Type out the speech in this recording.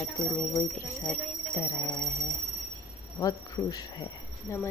आरती ने वही प्रसाद धराया है, बहुत खुश है।